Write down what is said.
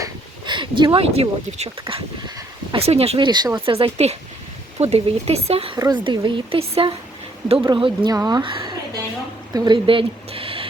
Діла й діло, дівчатка. А сьогодні ж вирішила це зайти подивитися, роздивитися. Доброго дня. Добрий день. Добрий день.